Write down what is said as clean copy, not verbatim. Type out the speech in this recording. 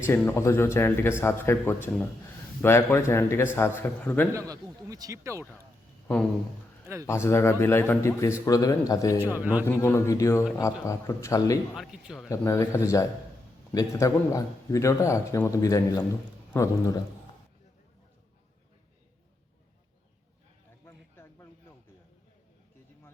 দেখছেন অথচ চ্যানেলটিকে সাবস্ক্রাইব করছেন না, দয়া করে চ্যানেলটিকে সাবস্ক্রাইব করবেন তুমি ছিপটা ওঠা এবং পাশে থাকা বেল আইকনটি প্রেস করে দেবেন, যাতে নতুন কোনো ভিডিও আপলোড ছাড়লেই আপনাদের কাছে যায়। দেখতে থাকুন ভিডিওটা। আজকের মতো বিদায় নিলাম বন্ধুরা। একবার মুখটা একবার উঠলে উঠে যাবে। কেজির মাল।